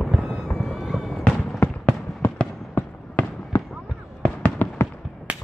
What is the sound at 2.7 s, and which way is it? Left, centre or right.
Fireworks, left.